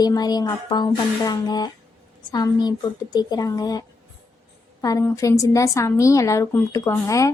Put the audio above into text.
அதே மாதிரி எங்கள் அப்பாவும் பண்ணுறாங்க. சாமியை போட்டு தேய்க்கிறாங்க. பாருங்கள் ஃப்ரெண்ட்ஸ், இந்த சாமி எல்லோரும் கும்பிட்டுக்கோங்க.